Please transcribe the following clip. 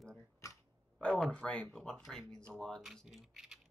Better. By one frame, but one frame means a lot in this game.